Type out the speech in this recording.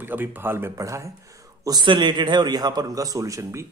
अभी हाल में पढ़ा है उससे रिलेटेड है, और यहां पर उनका सॉल्यूशन भी।